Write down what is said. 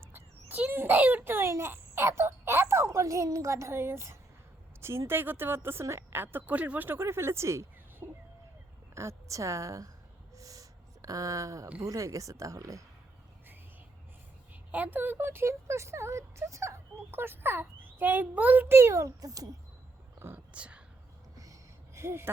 চিন্তাই করতে পারি না, এত এত কঠিন কথা হয়ে গেছে। চিন্তাই করতে পারতেছো না, এত কঠিন প্রশ্ন করে ফেলেছি। আচ্ছা, ভুল হয়ে গেছে তাহলে। এত কঠিন প্রশ্ন হচ্ছে কথা যে আমি বলতেই বলতেছি। আচ্ছা।